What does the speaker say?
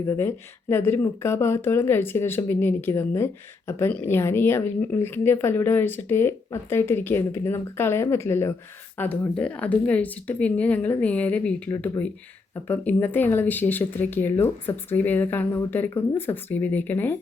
ചെയ്തത്. പിന്നെ അതൊരു മുക്കാൽ ഭാഗത്തോളം കഴിച്ചതിന് ശേഷം പിന്നെ എനിക്ക് തന്ന്. അപ്പം ഞാൻ ഈ അവിൽ മിൽക്കിന്റെ ഫലൂഡ കഴിച്ചിട്ട് മത്തായിട്ടിരിക്കുകയായിരുന്നു. പിന്നെ നമുക്ക് കളയാൻ പറ്റില്ലല്ലോ, അതുകൊണ്ട് അതും കഴിച്ചിട്ട് പിന്നെ ഞങ്ങൾ നേരെ വീട്ടിലോട്ട് പോയി. അപ്പം ഇന്നത്തെ ഞങ്ങളെ വിശേഷം ഇത്രയൊക്കെയുള്ളൂ. സബ്സ്ക്രൈബ് ചെയ്ത് കാണുന്ന കൂട്ടുകാർക്കൊന്ന് സബ്സ്ക്രൈബ് ചെയ്തേക്കണേ.